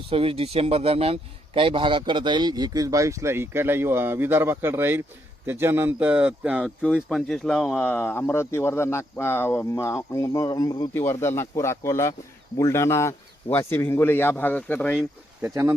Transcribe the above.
26 डिसेंबर दरम्यान काही भागाकडे जाईल. 21-22ला इकडला विदर्भाकडे राहील. त्याच्यानंतर 24-25ला अमरावती, वर्धा, नागपूर, अकोला, बुलढाणा, वाशिम, हिंगोली या भागाकडे राहील. त्याच्यानंतर.